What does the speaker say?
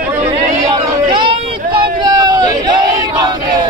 Jai Congress! Jai Congress!